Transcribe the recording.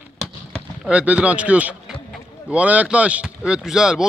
Evet Bedirhan, çıkıyorsun. Duvara yaklaş. Evet, güzel.